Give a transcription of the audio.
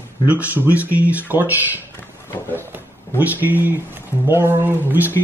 Luxe whisky, scotch, whisky, more whisky.